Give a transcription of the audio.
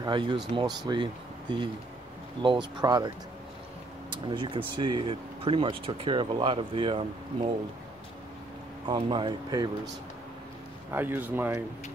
I used mostly the Lowe's product, and as you can see, it pretty much took care of a lot of the mold on my pavers. I used my